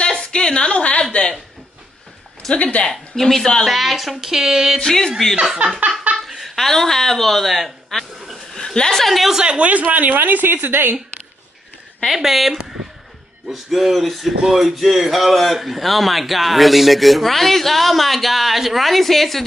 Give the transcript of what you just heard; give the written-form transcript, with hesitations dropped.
That skin. I don't have that. Look at that. You mean the bags from kids? She's beautiful. I don't have all that. Last time they was like, where's Ronnie? Ronnie's here today. Hey, babe. What's good? It's your boy Jay. Holla at me. Oh my gosh. Really, nigga? Oh my gosh. Ronnie's here today.